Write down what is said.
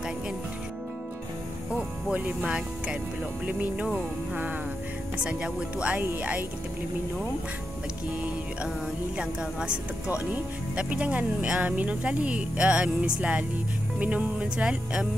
Kan. Oh, boleh makan pula, boleh minum. Ha, asam jawa tu air kita boleh minum bagi hilangkan rasa tekak ni. Tapi jangan minum selali, minum selali.